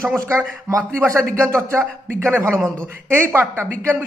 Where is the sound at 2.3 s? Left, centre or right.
Right.